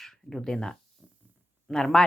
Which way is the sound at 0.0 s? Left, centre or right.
Centre.